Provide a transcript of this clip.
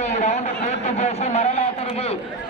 ఈ రౌండ్ పూర్తి చేసి మరలా తిరిగి.